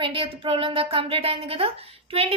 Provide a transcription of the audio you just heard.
20th problem దాకా complete అయింది కదా. 20.